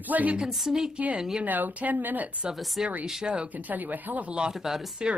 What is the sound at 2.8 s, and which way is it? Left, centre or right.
Speech, centre.